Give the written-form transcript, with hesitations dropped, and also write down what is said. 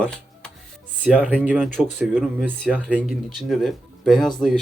Var. Siyah rengi ben çok seviyorum ve siyah rengin içinde de beyazla.